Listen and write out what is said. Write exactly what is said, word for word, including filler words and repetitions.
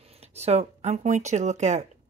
So I'm going to look at